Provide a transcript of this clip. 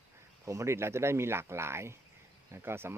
ผลผลิตเราจะได้มีหลากหลาย แล้วก็สามารถ